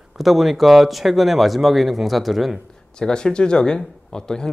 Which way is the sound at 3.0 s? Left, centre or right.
Centre.